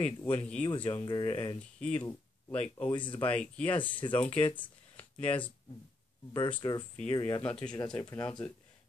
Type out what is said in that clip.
When he was younger, and he like always used to buy. He has his own kits. He has Berserker Fury. I'm not too sure that's how you pronounce it.